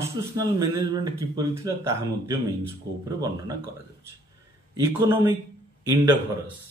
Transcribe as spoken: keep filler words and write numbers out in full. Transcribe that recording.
Constitutional management କିପରି ଥିଲା, ତାହା ମଧ୍ୟ ମେନ୍ ସ୍କୋପରେ ବର୍ଣ୍ଣନା କରାଯାଉଛି। ଇକୋନୋମିକ ଇଣ୍ଡେଭରସ୍।